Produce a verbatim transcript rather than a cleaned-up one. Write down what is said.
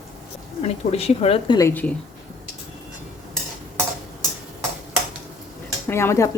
आणि थोडीशी हळद घालायची आहे. आणि यामध्ये आपल्याला.